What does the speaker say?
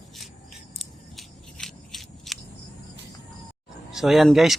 So ayan guys,